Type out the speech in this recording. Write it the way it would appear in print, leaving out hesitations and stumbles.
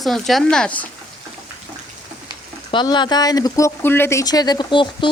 Canlar? Vallahi daha yeni bir gök gülledi, içeride bir koktu.